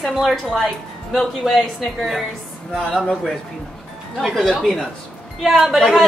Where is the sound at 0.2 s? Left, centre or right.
Centre.